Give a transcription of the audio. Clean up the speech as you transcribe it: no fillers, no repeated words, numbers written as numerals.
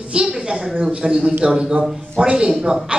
Siempre se hace el reduccionismo histórico. Por ejemplo, hay